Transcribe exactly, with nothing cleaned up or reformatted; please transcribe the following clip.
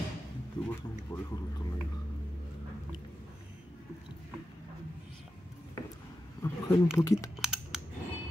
Igual son parejos los tornillos. Aflojar un poquito.